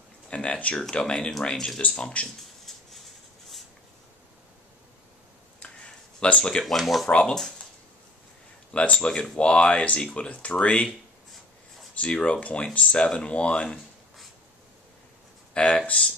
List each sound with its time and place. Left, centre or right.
0.3 s speech: left
0.9 s speech: left
6.2 s speech: left
6.6 s speech: centre
7.1 s speech: left
8.7 s speech: left
10.5 s speech: left
11.9 s speech: left
15.6 s speech: left